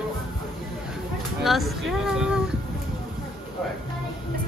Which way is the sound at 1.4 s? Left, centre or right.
Centre.